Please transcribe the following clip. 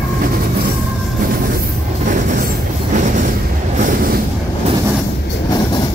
(no speech)